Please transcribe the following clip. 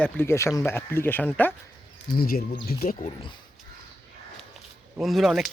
Application বা অ্যাপ্লিকেশানটা নিজের বুদ্ধিতে করুন। বন্ধুরা, অনেক।